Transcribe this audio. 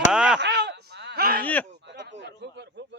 હા.